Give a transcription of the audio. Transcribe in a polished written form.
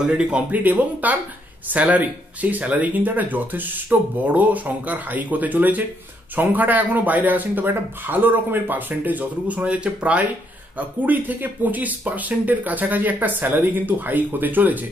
Already complete এবং তার salary, সেই স্যালারি কিন্তু একটা যথেষ্ট বড় সংখ্যার হাইক হতে চলেছে। সংখ্যাটা এখনো বাইরে আসেনি, তবে একটা ভালো রকমের পার্সেন্টেজ যতটুকু শোনা যাচ্ছে প্রায় 20 থেকে 25%-এর কাছাকাছি একটা স্যালারি কিন্তু হাইক হতে চলেছে।